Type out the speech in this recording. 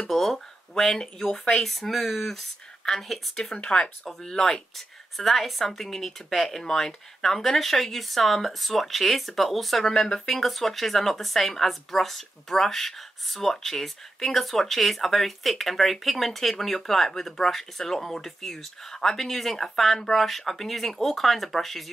When your face moves and hits different types of light. So that is something you need to bear in mind. Now I'm going to show you some swatches, but also remember finger swatches are not the same as brush swatches. Finger swatches are very thick and very pigmented. When you apply it with a brush, it's a lot more diffused. I've been using a fan brush. I've been using all kinds of brushes.